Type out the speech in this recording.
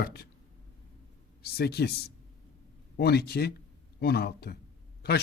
4, 8, 12, 16. Kaç?